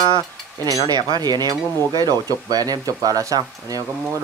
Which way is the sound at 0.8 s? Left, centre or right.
Right.